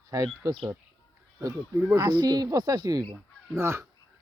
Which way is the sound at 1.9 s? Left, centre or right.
Right.